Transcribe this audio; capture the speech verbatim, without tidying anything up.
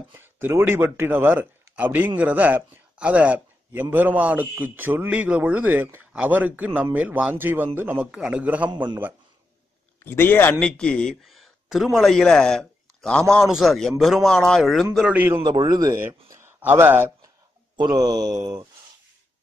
திருவடி பற்றினவர் அப்படிங்கிறத அதை எம்பெருமானுக்கு சொல்லுகிற பொழுது அவருக்கு நம்மேல் வாஞ்சை வந்து நமக்கு அனுகிரகம் பண்ணுவார். இதையே அன்னைக்கு திருமலையில ராமானுசர் எம்பெருமானா எழுந்தருளி இருந்த பொழுது அவர் ஒரு